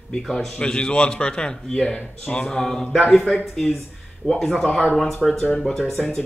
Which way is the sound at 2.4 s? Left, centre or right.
Centre.